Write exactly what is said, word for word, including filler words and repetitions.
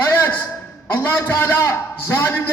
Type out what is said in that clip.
Evet, Allah Teala zalimleri